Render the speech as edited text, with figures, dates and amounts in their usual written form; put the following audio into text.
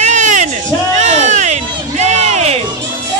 10, 9, 8.